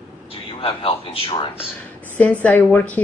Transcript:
Do you have health insurance? Since I work